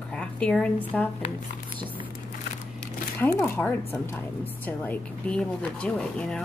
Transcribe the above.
craftier and stuff, and it's just kind of hard sometimes to like be able to do it, you know?